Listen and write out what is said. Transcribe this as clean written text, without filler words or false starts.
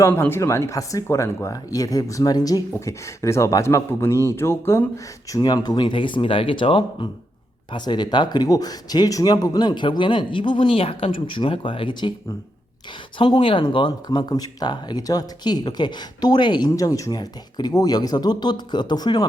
이러한 방식을 많이 봤을 거라는 거야. 이해돼? 무슨 말인지? 오케이. 그래서 마지막 부분이 조금 중요한 부분이 되겠습니다. 알겠죠? 봤어야 됐다. 그리고 제일 중요한 부분은 결국에는 이 부분이 약간 좀 중요할 거야. 알겠지? 성공이라는 건 그만큼 쉽다. 알겠죠? 특히 이렇게 또래 인정이 중요할 때. 그리고 여기서도 또 그 어떤 훌륭한